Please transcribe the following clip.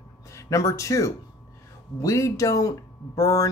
Number two, we don't burn